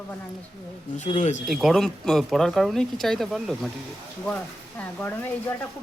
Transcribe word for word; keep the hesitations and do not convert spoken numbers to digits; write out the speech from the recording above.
বানানো শুরু হয়েছে। শুরু হয়েছে। এই গরম আহ, পড়ার কারণেই কি চাহিদা বাড়লো মাটির? গরম, হ্যাঁ, গরমে এই জলটা খুব।